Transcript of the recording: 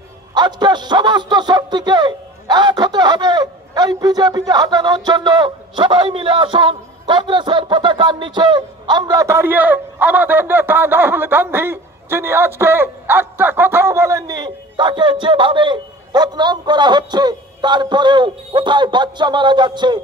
আজকে সমস্ত শক্তিকে এক হতে হবে এই বিজেপিকে হটানোর জন্য। সবাই মিলে আসুন, কংগ্রেসের পতাকার নিচে আমরা দাঁড়িয়ে আমাদের নেতা রাহুল গান্ধী, যিনি আজকে একটা কথাও বলেননি, তাকে যেভাবে বদনাম করা হচ্ছে, তারপরেও কোথায় বাচ্চা মারা যাচ্ছে।